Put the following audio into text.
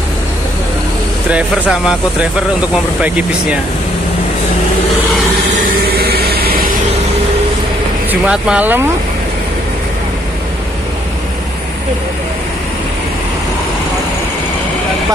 Driver sama co-driver untuk memperbaiki bisnya. Jumat malam.